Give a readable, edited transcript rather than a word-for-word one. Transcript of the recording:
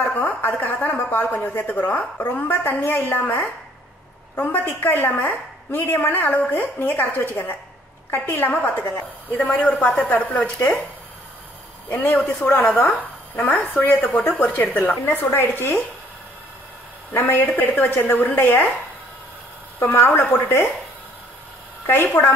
இருக்கும். அதுக்காக தான் நம்ம பால் கொஞ்சம் சேர்த்துக்கிறோம். ரொம்ப தண்ணியாக இல்லாமல் ரொம்ப திக்காக இல்லாமல் மீடியமான அளவுக்கு நீங்கள் கரைச்சி வச்சுக்கோங்க. கட்டி இல்லாமல் பார்த்துக்கோங்க. இதை மாதிரி ஒரு பாத்திரத்தை அடுப்பில் வச்சுட்டு எண்ணெயை ஊற்றி சூடானதும் நம்ம சுழியத்தை போட்டு பொரிச்சு எடுத்துடலாம். எண்ணெய் சூடாயிடுச்சு. நம்ம எடுத்து எடுத்து வச்ச இந்த உருண்டையை இப்போ மாவில் போட்டுட்டு கை போடாமல்.